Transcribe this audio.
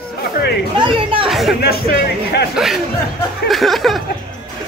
Sorry. No, you're not. Unnecessary casualty.